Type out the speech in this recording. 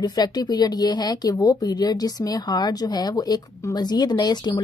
Refractory period ये है कि वो पीरियड जिसमें हार्ट जो है वो एक मजीद नए स्टिमुलस।